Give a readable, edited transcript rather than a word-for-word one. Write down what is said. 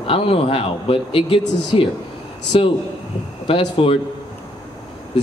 I don't know how, but it gets us here. So, fast forward.